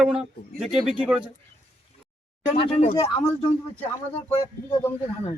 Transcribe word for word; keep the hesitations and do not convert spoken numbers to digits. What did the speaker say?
পারবো না যে কে বিক্রি করেছে। টেনে টেনে যে আমাদের জমিতে পাচ্ছে, আমাদের কয়েক বিঘা জমিতে ধান হয়।